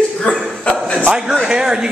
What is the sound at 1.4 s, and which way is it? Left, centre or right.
Speech, centre.